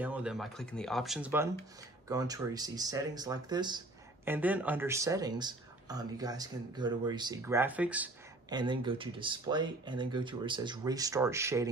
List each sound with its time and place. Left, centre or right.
0.0 s speech: centre